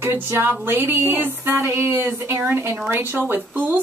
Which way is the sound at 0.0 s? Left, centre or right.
Right.